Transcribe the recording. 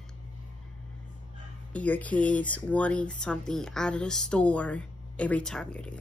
Your kids wanting something out of the store every time you're there.